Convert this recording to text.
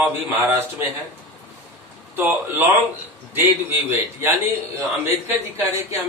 भी महाराष्ट्र में है। तो long did we wait, यानी अंबेडकर जी कह रहे हैं कि।